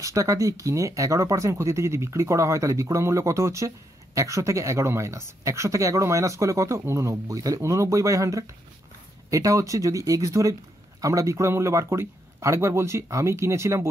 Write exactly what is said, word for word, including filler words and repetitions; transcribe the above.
টাকা দিয়ে কিনে এগারো পার্সেন্ট ক্ষতিতে যদি বিক্রি করা হয় তাহলে বিক্রয় মূল্য কত হচ্ছে? একশো থেকে এগারো মাইনাস, একশো থেকে এগারো মাইনাস করলে কত? উননব্বই। তাহলে উননব্বই বাই হান্ড্রেড। এটা হচ্ছে যদি এক্স ধরে আমরা বিক্রয় মূল্য বার করি। আরেকবার বলছি, আমি কিনেছিলাম।